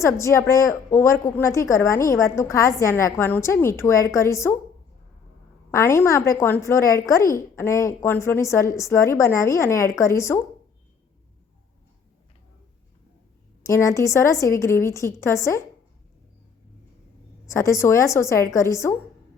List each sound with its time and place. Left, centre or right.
0.0 s a woman's voice: centre
5.7 s a woman's voice: centre
13.6 s a woman's voice: centre
17.4 s a woman's voice: centre